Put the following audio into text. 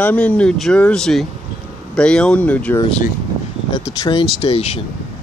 I'm in New Jersey, Bayonne, New Jersey, at the train station.